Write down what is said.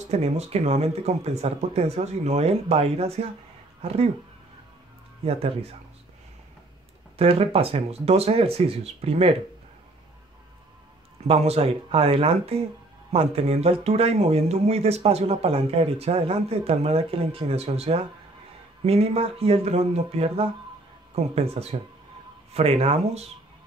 Tenemos que nuevamente compensar potencia, o si no él va a ir hacia arriba y aterrizamos. Entonces repasemos dos ejercicios. Primero, vamos a ir adelante, manteniendo altura y moviendo muy despacio la palanca derecha adelante, de tal manera que la inclinación sea mínima y el dron no pierda compensación. Frenamos.